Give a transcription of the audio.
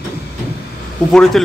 উপরেতে।